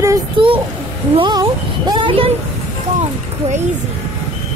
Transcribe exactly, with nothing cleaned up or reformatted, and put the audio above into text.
It is too long that I can gone crazy.